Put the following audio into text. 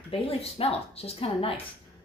Bay leaf smell. It's just kind of nice.